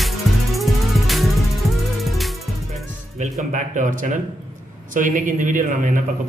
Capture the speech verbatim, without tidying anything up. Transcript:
Friends, welcome back to our channel. So இன்றைக்கி இந்த வீடியோவில் நம்ம என்ன பார்க்க